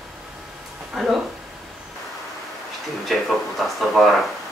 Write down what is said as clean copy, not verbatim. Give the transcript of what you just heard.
Alo? Știu ce ai făcut astă vară.